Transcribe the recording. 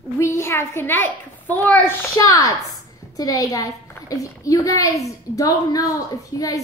We have Connect 4 shots today, guys. If you guys don't know,